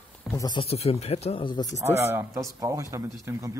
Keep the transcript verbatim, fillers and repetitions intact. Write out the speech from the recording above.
Und was hast du für ein Pad da? Also was ist das? Ah, ja, ja, das brauche ich, damit ich den Computer